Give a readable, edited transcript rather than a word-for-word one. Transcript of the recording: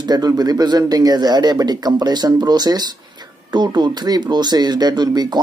That will be representing as adiabatic compression process. 2 to 3 process that will be